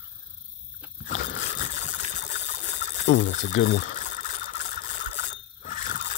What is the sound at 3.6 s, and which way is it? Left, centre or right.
Ratchet, left.